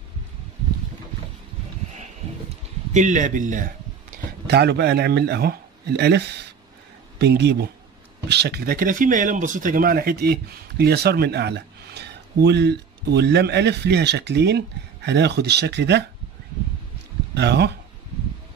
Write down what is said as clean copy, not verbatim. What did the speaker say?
إلا بالله. تعالوا بقى نعمل أهو الألف، بنجيبه بالشكل ده كده، في ميلان بسيط يا جماعة ناحية إيه؟ اليسار من أعلى. واللام ألف ليها شكلين، هناخد الشكل ده أهو.